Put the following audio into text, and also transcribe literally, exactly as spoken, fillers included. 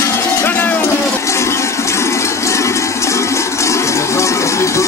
Ramazan.